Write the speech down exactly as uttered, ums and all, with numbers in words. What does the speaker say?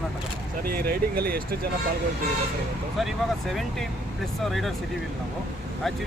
Sir, ಈ ರೈಡಿಂಗಲ್ಲಿ ಎಷ್ಟು ಜನ ಪಾಲ್ಗೊಳ್ತಿದ್ದೀರಾ ಸರ್ ಇವತ್ತು? ಸರ್, ಇವಾಗ ಸೆವೆಂಟಿ ಪ್ಲಸ್ ರೈಡರ್ಸ್ ಇದ್ದೀವಿ ಇಲ್ಲಿ ನಾವು. ಆ್ಯಕ್ಚುಲಿ.